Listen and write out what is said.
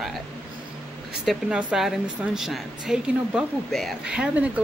Stepping outside in the sunshine, taking a bubble bath, having a